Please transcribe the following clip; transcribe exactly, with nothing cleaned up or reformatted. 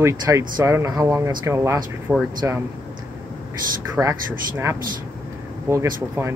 Really tight, so I don't know how long that's gonna last before it um, cracks or snaps. Well, I guess we'll find